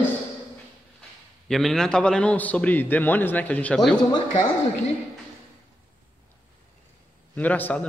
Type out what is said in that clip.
E a menina tava lendo sobre demônios, né? Que a gente abriu. Olha, tem uma casa aqui. Engraçado,